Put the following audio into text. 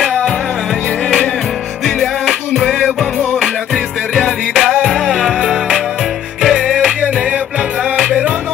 Yeah. Dile a tu nuevo amor la triste realidad, que él tiene plata pero no.